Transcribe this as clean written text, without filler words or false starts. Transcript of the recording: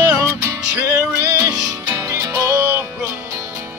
Cherish the aura.